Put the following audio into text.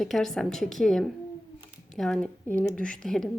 Çekersem çekeyim. Yani yine düştü elim.